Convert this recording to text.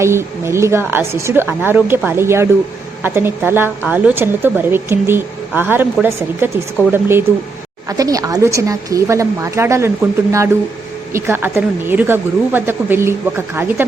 మెల్లిగా ఆ శిష్యుడు అనారోగ్య పాలయ్యాడు. అతని తల ఆలోచనలతో బరువెక్కింది. ఆహారం కూడా సరిగ్గా తీసుకోవడం లేదు. అతని ఆలోచన కేవలం మాట్లాడాలనుకుంటున్నాడు. ఇక అతను నేరుగా గురువు వద్దకు వెళ్లి ఒక కాగితం.